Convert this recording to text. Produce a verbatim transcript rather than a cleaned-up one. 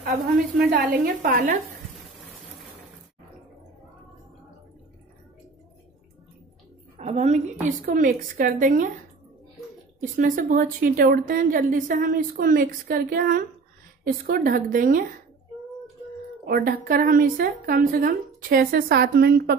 अब हम इसमें डालेंगे पालक। अब हम इसको मिक्स कर देंगे। इसमें से बहुत छींटे उड़ते हैं, जल्दी से हम इसको मिक्स करके हम इसको ढक देंगे और ढककर हम इसे कम से कम छः से सात मिनट पक।